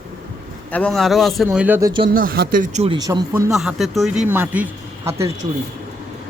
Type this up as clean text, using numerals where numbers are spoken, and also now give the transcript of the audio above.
এবং আরও আছে মহিলাদের জন্য হাতের চুড়ি, সম্পূর্ণ হাতে তৈরি মাটির হাতের চুড়ি।